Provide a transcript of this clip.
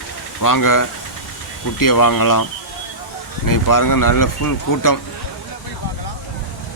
வாங்க, குட்டியை வாங்கலாம். இன்னைக்கு பாருங்கள், நல்ல ஃபுல் கூட்டம்.